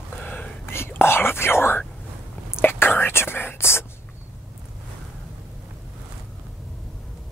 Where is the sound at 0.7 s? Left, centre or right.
Left.